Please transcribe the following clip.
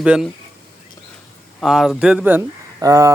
দিবেন। আর দিয়ে দিবেন।